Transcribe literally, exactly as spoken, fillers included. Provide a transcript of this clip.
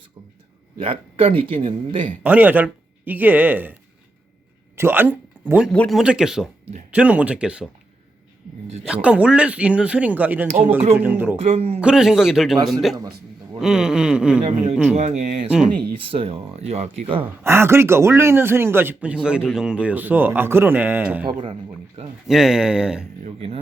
겁니다. 약간 있긴 있는데 아니야, 잘 이게 저 안 못 못 못 찾겠어. 네. 저는 못 찾겠어. 이제 저- 약간 원래 있는 선인가 이런 생각이 어, 뭐 그런 들 정도로 그런 그런 생각이 들 정도인데. 맞습니다, 맞습니다. 원래 음, 음, 음, 왜냐하면 여기 음, 중앙에 선이 있어요. 이 악기가 아, 그러니까 원래 있는 선인가 싶은 생각이 들 정도였어. 아, 그러네. 접합을 하는 거니까 예, 예, 예. 여기는.